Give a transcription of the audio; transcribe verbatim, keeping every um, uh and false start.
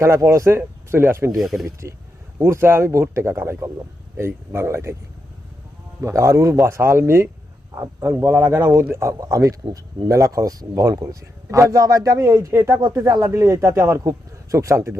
খানা পড়েছে, চলে আসবেন দুই একের ভিত্তি। ওর চাই আমি বহুত টাকা কামাই করলাম এই বাংলায় থেকে। আর ওর বা- সালমি আ- বলা লাগে না, ওর আমি মেলা খরচ বহন করেছি। জবাব আমি এই এটা করতেছি, আল্লাহ দিলে এটাতে আমার খুব সুখ শান্তি।